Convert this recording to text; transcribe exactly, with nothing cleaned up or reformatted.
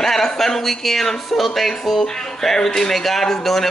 I had a fun weekend. I'm so thankful for everything that God is doing.